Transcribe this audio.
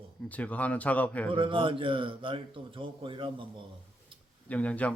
제거하는 작업해야 되고 그러나 이제 날도 좋고 이러면 뭐 영양제.